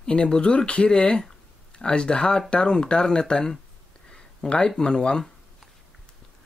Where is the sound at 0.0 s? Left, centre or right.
Centre.